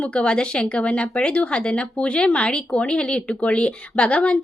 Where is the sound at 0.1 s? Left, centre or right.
Centre.